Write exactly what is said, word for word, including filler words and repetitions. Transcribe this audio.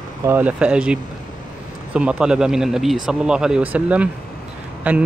قال: فأجب. ثم طلب من النبي صلى الله عليه وسلم أن.